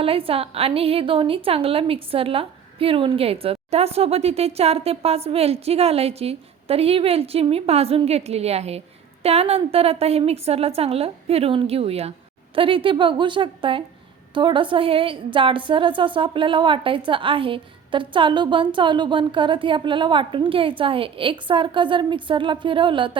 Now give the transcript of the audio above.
घालायचा आणि हे दोन्ही चांगलं मिक्सरला फिरवून घ्यायचं. त्यासोबत इथे 4 ते 5 वेलची घालायची. तर ही वेलची मी भाजून घेतलेली आहे. त्यानंतर आता हे मिक्सरला चांगलं फिरवून घेऊया. तर इथे बघू शकताय, थोडंसं हे जाडसरच असं आपल्याला वाटायचं आहे. तर चालू बंद चालू बंद करत हे आपल्याला वाटून घ्यायचं आहे. एकसारखं जर मिक्सरला फिरवलं तर.